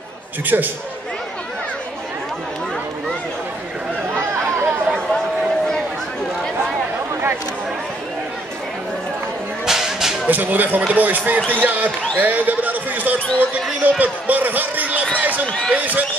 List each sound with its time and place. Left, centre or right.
0.5 s speech: right
4.2 s chatter: right
4.6 s chatter: centre
9.7 s music: centre
10.2 s speech: right
15.1 s a sound: centre
15.4 s speech: centre
15.7 s speech: right